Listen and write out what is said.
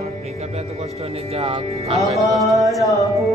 ব্রেকআপে এত কষ্ট হয় না যা গান গাইতে কষ্ট হচ্ছে।